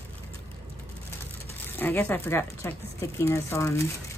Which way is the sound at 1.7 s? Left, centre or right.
Centre.